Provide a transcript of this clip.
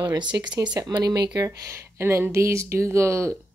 $1.16 moneymaker. And then these do go.